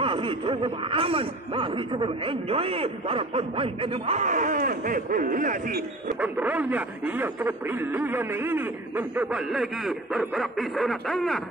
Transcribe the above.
Masih cukup aman, masih cukup enjoy para pemain NMA. Spekulasi kontrolnya yang cukup brilian ini mencoba lagi bergerak di zona tengah.